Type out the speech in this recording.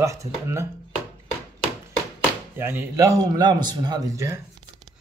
راحته، لأنه يعني لا هو ملامس من هذه الجهة.